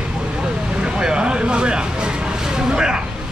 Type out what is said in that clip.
有几啊？有几啊？有几啊？